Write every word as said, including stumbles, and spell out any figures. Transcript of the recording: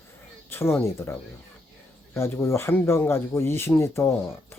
천 원이더라고요. 그래가지고 요 한 병 가지고 이십 리터.